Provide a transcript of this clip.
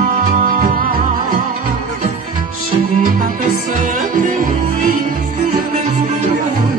Și cum, tată, să te uit când pentru